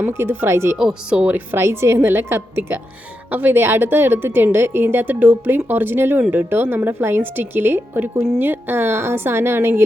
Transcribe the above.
നമുക്കിത് ഫ്രൈ ചെയ്യാം. ഓ sorry, fry ചെയ്യുന്നില്ല, കത്തിക്കുക. അപ്പോൾ ഇത് അടുത്ത എടുത്തിട്ടുണ്ട്. ഇതിന്റെ അകത്ത് ഡൂപ്ലിയും ഒറിജിനലും ഉണ്ട് കേട്ടോ. നമ്മുടെ ഫ്ലൈയിങ് സ്റ്റിക്കിൽ ഒരു കുഞ്ഞ് സാധനമാണെങ്കിൽ.